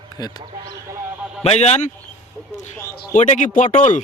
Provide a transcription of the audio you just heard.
ক্ষেত। ভাইজান, ওইটা কি পটল?